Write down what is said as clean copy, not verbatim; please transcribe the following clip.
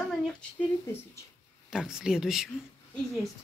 На них 4000. Так, следующую. И есть.